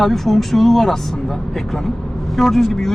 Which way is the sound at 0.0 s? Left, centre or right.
Centre.